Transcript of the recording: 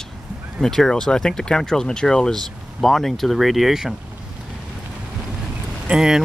material. So I think the chemtrails material is bonding to the radiation. And